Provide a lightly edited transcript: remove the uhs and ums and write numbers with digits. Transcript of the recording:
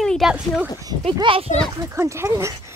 Really doubt you'll regret if you like the content.